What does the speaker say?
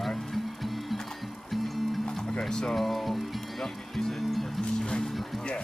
All right. Okay, so You can use it as a strength. Yeah.